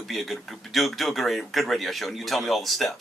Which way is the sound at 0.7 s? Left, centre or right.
Centre.